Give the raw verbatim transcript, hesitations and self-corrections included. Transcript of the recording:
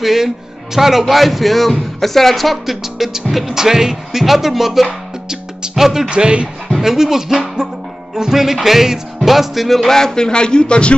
In, try to wife him. I said I talked to Jay the other mother other day, and we was renegades busting and laughing how you thought you.